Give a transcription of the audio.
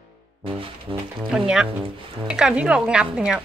อย่างเงี้ยการที่เรางับอย่างเงี้ย